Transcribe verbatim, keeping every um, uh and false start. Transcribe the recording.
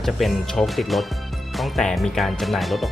จะเป็นโช้คติดรถตั้งแต่มีการจำหน่ายรถออก